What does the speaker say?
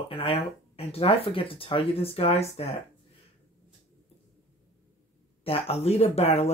And did I forget to tell you this, guys, that Alita Battle